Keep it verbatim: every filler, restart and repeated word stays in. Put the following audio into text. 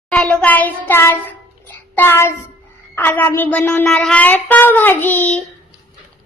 Hello गाईस, आज आज आज आम्ही बनवणार आहे पावभाजी.